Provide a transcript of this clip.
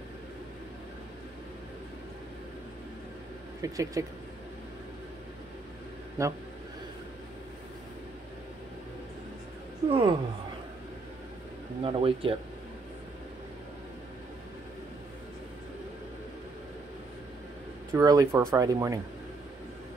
Shake, shake, shake. No? I'm not awake yet. Too early for a Friday morning.